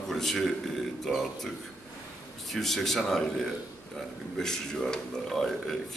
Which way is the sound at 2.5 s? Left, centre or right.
Centre.